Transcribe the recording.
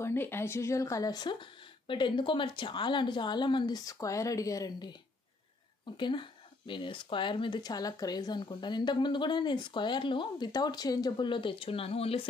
As usual colours, but ఎందుకో మరి చాలా అంటే చాలా మంది స్క్వేర్ అడిగారండి. ఓకేనా, మీరు స్క్వేర్ మీద చాలా క్రేజ్ అనుకుంటాను. ఇంతకుముందు కూడా నేను స్క్వేర్లో వితౌట్ చేంజబుల్లో తెచ్చున్నాను, ఓన్లీ.